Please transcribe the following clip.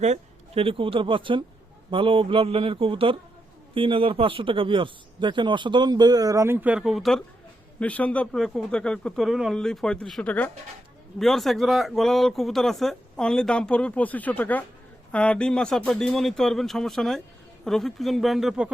Teddy কবুতর পাচ্ছেন, ভালো ব্লাড লাইনের কবুতর, 3500 টাকা। বিয়ার্স দেখেন, অসাধারণ রানিং পেয়ার কবুতর, নিঃসন্দেহে আপনারা কবুতর কালেক্ট করতে পারবেন অনলি 3500 টাকা। বিয়ার্স, একজোড়া গলালাল কবুতর আছে, অনলি দাম পড়বে 2500 টাকা। ডিম আছে, আপনার ডিমও নিতে পারবেন, সমস্যা নাই। রফিক পিজন ব্র্যান্ডের পক্ষ।